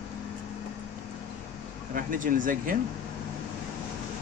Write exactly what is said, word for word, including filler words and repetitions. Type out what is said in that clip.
راح نجي نلزقهن.